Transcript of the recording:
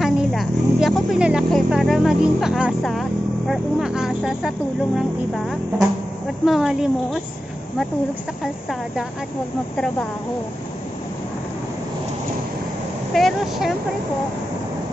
Kanila. Hindi ako pinalaki para maging paasa or umaasa sa tulong ng iba at mamalimos, matulog sa kalsada at huwag magtrabaho. Pero syempre po,